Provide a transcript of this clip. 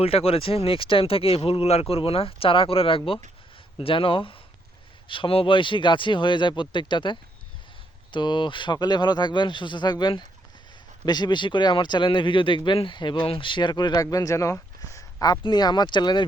ভুলটা করেছি, next time থেকে এই ভুলগুলো আর করবো না, চারা করে রাখবো যেন সমবয়সী গাছই হয়ে যায় প্রত্যেকটাতে। তো সকলে ভালো থাকবেন, সুস্থ থাকবেন, বেশি বেশি করে আমার চ্যানেলে ভিডিও দেখবেন এবং শেয়ার করে রাখবেন যেন আপনি আমার চ্যানেলের।